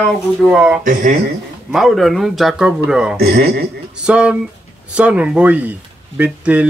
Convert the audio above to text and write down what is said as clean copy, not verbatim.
Ɔ́ gúdo ɔ́, Mawu ɖɔ nú Jakɔ́bu ɖɔ: Sɔ́ nǔ bó yi